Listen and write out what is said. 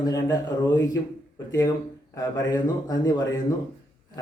കണ്ട റോയിക്കും പ്രത്യേകം പറയുന്നു, നന്ദി പറയുന്നു.